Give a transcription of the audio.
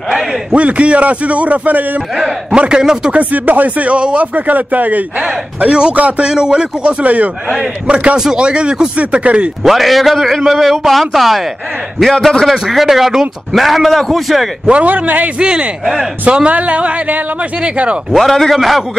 Wiilkii yaraa siduu u rafanayey markay naftu ka sii baxaysay oo uu afka kala taagay ayuu u qaatay inuu weli ku qoslayo, markaasuu ceegadii ku sii takariyey. War ceegadu cilmi bay u baahan tahaye, miyaa dadka la iskaga dhigaa dhuunta? Ma Axmedaa kuu sheegay? Warwar mahaysiine, Somaliland waxay dhaheen lama shiri karo. War adiga maxaa ku?